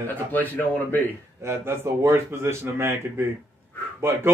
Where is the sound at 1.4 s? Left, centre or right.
Right.